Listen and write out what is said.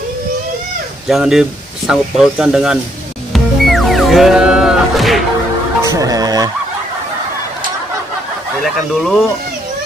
Jangan disangkut pautkan dengan ya. Silakan dulu.